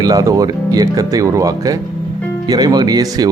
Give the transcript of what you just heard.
இல்லாத ஒரு இயக்கத்தை உருவாக்க இறைமகன் இயேசு.